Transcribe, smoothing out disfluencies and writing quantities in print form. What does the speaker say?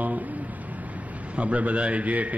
આપણે બધાએ જે.